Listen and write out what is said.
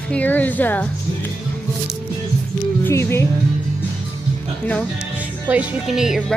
Here is a TV. You know, place you can eat your breakfast.